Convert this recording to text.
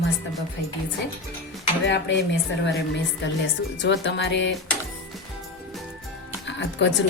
મસ્ત બફાઈ ગયું છે. હવે આપણે મેસર વારે મેશ કરી લેશું. જો તમારે આ કચરું.